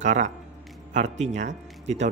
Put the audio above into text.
Artinya, di tahun